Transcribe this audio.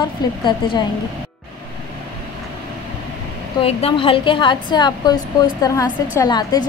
और फ्लिप करते जाएंगे। तो एकदम हल्के हाथ से आपको इसको इस तरह से चलाते।